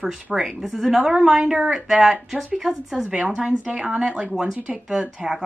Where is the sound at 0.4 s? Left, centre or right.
Centre.